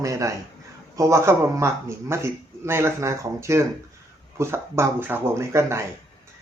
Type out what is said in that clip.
แม่ได้ เพราะว่าคำว่ามักนี่มันสิในลักษณะของเชิง ผู้สาวบ่าวผู้สาวเว้าในกันได้